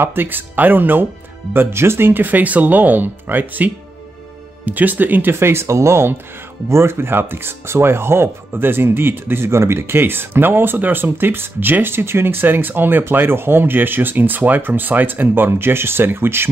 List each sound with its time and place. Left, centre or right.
0.0 s speech: right